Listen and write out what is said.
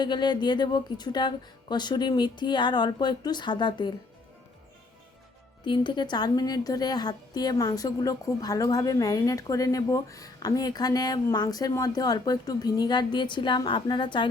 গেলে দিয়ে দেবো কিছুটা কসুরি মেথি আর অল্প একটু সাদা তেল। 3 থেকে 4 মিনিট ধরে হাত দিয়ে মাংসগুলো খুব ভালোভাবে ম্যারিনেট করে নেব। আমি এখানে মাংসের মধ্যে অল্প একটু ভিনিগার দিয়েছিলাম, আপনারা চাইলে।